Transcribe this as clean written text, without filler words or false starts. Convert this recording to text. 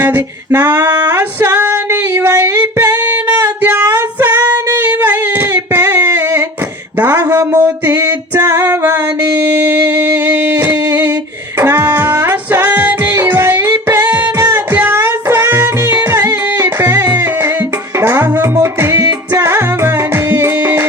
నా ఆశ నీ వైపే, నా ధ్యాస నీ వైపే, దాహము తీర్చవని. నా ఆశ నీ వైపే, నా ధ్యాస నీ వైపే, దాహము తీర్చవని.